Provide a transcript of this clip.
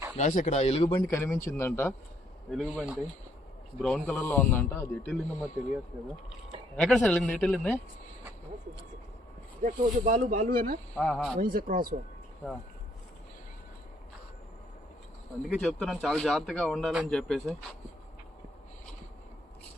Guys, ఇక్కడ ఎలుగుబంటి కనిపించిందంట. ఎలుగుబంటి బ్రౌన్ కలర్లో ఉందంట. అది ఎటు వెళ్ళిందో మరి తెలియట్లేదు. ఎక్కడ సార్ వెళ్ళింది? ఎటు వెళ్ళింది? देखो, जो बालू बालू है ना, वहीं से क्रॉस हुआ। అందుకే చెప్తున్నాను చాలా జాగ్రత్తగా ఉండాలని చెప్పేసి.